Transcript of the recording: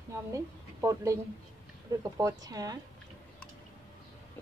ខ្ញុំនេះពោតលីងឬក៏ពោតឆា។